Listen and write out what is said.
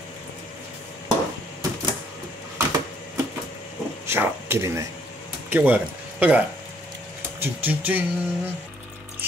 Shut up, get in there. Get working. Look at that. Dun, dun, dun.